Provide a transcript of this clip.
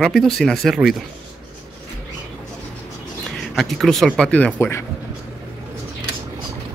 Rápido sin hacer ruido. Aquí cruzo al patio de afuera.